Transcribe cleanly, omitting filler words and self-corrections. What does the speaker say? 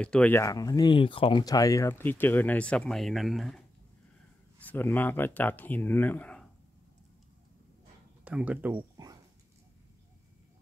ตัวอย่างนี่ของใช้ครับที่เจอในสมัยนั้นนะ ส่วนมากก็จากหินนะ ทั้งกระดูก